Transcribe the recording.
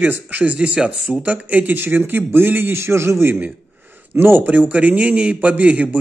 Через 60 суток эти черенки были еще живыми, но при укоренении побеги были.